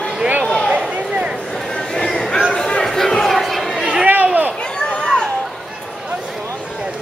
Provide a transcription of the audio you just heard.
Use your elbow. Use your elbow. What is wrong with that?